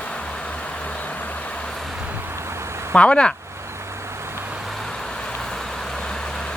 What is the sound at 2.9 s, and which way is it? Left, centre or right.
Speech, centre.